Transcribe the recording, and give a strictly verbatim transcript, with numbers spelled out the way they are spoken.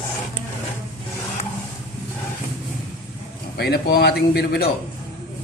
Okay na po ang ating bilo-bilo.